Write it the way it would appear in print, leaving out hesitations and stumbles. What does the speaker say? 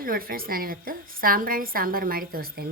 ನೋಡಿ ಫ್ರೆಂಡ್ಸ್, ನಾನಿವತ್ತು ಸಾಂಬ್ರಾಣಿ ಸಾಂಬಾರು ಮಾಡಿ ತೋರಿಸ್ತೇನೆ.